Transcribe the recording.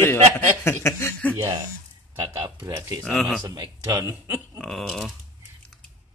Ya. Iya, kakak beradik sama Smackdown. Oh.